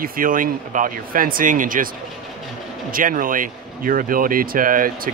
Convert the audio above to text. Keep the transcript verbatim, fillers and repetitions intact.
You feeling about your fencing and just generally your ability to, to